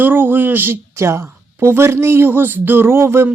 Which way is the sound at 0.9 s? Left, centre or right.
Right.